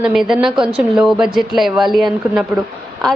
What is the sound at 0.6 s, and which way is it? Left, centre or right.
Speech, right.